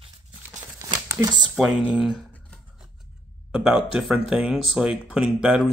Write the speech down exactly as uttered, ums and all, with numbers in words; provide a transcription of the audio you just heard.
Explaining about different things like putting batteries.